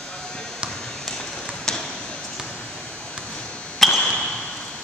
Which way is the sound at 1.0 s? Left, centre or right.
Centre.